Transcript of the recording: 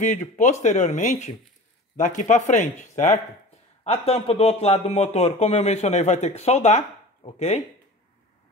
Vídeo posteriormente daqui para frente, certo? A tampa do outro lado do motor, como eu mencionei, vai ter que soldar, ok?